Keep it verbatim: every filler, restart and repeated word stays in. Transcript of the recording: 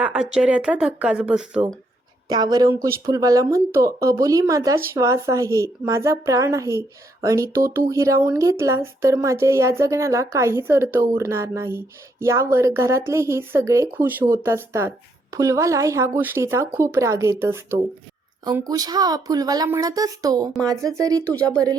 आश्चर्याचा धक्काच बसतो. त्यावर अंकुश फुलवाला म्हणतो, अबोली माझा श्वास आहे, माझा प्राण आहे आणि तो तू हिरावून घेतलास तर माझ्या या जगण्याला काहीच अर्थ उरणार नाही. यावर घरातलेही सगळे खुश होत असतात. फुलवाला ह्या गोष्टीचा खूप राग येत असतो. अंकुश हा फुलवाला म्हणत असतो, माझं जरी तुझ्याबर.